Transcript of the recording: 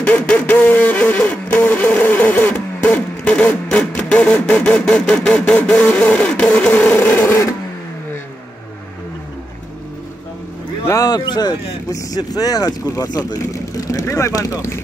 No, musisz się przejechać, kurwa, co ty? Nagrywaj pan to.